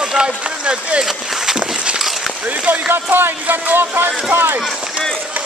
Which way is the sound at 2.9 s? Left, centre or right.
Right.